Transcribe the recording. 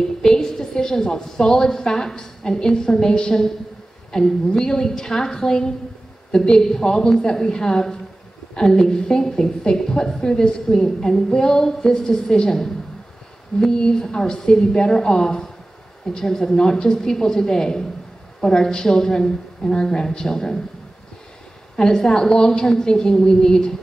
Base decisions on solid facts and information and really tackling the big problems that we have. And they think, they put through this screen, and will this decision leave our city better off in terms of not just people today, but our children and our grandchildren? And it's that long-term thinking we need.